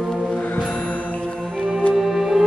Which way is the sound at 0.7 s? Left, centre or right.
Left.